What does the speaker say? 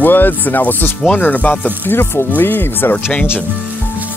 Woods, and I was just wondering about the beautiful leaves that are changing.